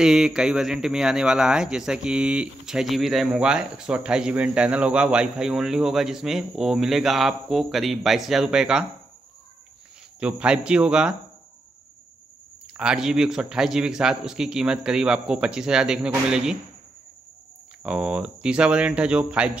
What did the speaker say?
ये कई वेरिएंट में आने वाला है, जैसा कि 6 GB RAM होगा, 128 GB internal होगा, वाईफाई ओनली होगा, जिसमें वो मिलेगा आपको करीब 22,000 रुपये का। जो 5G होगा 8 GB 128 GB के साथ, उसकी कीमत करीब आपको 25,000 देखने को मिलेगी। और तीसरा वेरिएंट है जो 5G।